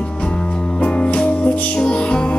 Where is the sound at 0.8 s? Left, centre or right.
Left.